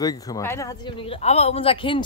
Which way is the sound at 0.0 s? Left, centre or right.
Centre.